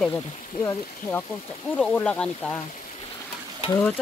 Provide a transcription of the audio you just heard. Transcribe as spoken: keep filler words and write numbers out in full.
되거든. 이렇게 해갖고 좀 위로 올라가니까 저쪽.